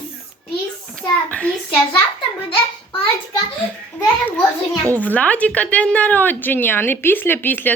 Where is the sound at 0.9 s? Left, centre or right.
Left.